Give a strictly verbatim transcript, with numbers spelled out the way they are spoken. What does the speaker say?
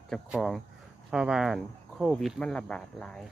เจ้าของ เพราะว่าโควิดมันระบาดหลาย